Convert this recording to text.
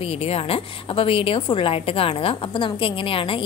Video ആണ്. അപ്പോൾ video ഫുള്ളായിട്ട് കാണുക. അപ്പോൾ നമുക്ക് എങ്ങനെയാണ്